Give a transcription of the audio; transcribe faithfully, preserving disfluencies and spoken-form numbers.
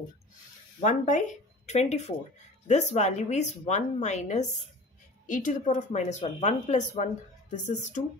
one by twenty-four. This value is one minus e to the power of minus one. one plus one, this is two.